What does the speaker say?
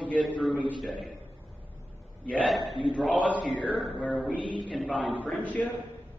To get through each day. Yet, you draw us here where we can find friendship,